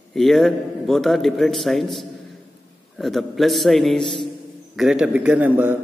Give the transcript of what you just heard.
Here both are different signs. The plus sign is greater, bigger number.